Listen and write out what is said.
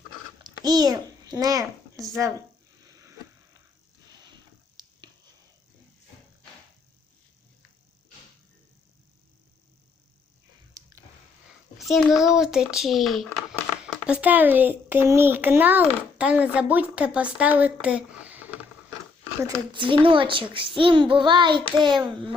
І не за. Всім до зустрічі! Поставити мій канал та не забудьте поставити дзвіночок. Всім бувайте!